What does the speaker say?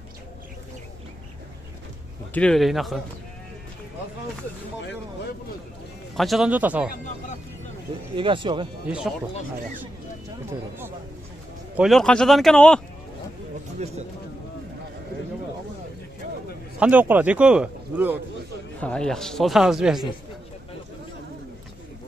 Кире берейин акырын. Канчадан деп атасыз, аба? Эгеси жок, э? Ээси жокпу? Жакшы. Кете беребиз. Койлор канчадан экен, аба? 35тен. Кандай болуп калат, экөөбү? Бирөө 35. Жакшы, соодаңыз берсин.